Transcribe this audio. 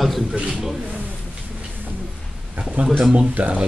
Altro imprenditore. A quanto ammontava?